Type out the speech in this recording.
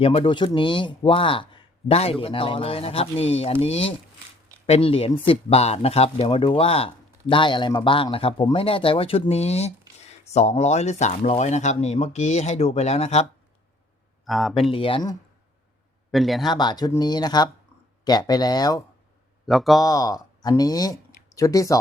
ดี๋ยวมาดูชุดนี้ว่าได้เหรียญอะไรมาเลยนะครับ นี่อันนี้ เป็นเหรียญ10 บาทนะครับ เดี๋ยวมาดูว่าได้อะไรมาบ้างนะครับ ผมไม่แน่ใจว่าชุดนี้ 200 หรือ 300 นะครับ นี่เมื่อกี้ให้ดูไปแล้วนะครับ เป็นเหรียญ5 บาทชุดนี้นะครับ แกะไปแล้ว แล้วก็อันนี้ชุดที่